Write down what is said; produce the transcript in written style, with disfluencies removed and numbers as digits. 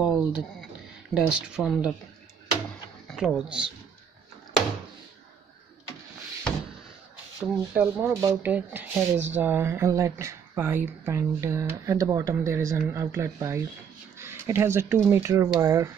All the dust from the clothes. To tell more about it, here is the inlet pipe, and at the bottom there is an outlet pipe. It has a 2-meter wire.